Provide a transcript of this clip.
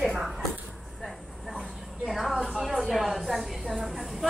对嘛？对，然后鸡肉的蒜。